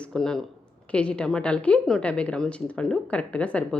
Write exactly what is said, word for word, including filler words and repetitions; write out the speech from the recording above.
తీసుకున్నాను. కేజీ టమాటాలకి నూట యాభై గ్రాముల చింతపండు కరెక్ట్గా సరిపోతుంది.